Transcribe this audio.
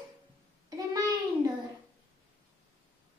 Remainder.